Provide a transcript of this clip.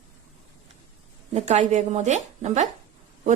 இந்த காய் வேகும் போதே நம்ம ஒரு